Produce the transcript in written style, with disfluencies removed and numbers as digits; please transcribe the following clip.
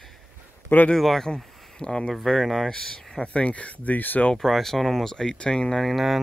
But I do like them. They're very nice. I think the sale price on them was $18.99.